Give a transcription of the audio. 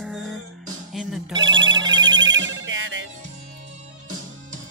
In the dark. Status.